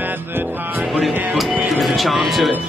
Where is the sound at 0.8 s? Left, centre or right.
Centre.